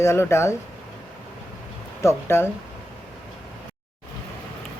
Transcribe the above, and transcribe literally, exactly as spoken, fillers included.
গেল ডাল, টক ডাল।